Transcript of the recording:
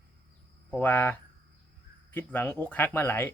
เพราะว่าผิดหวังอกหักมาหลาย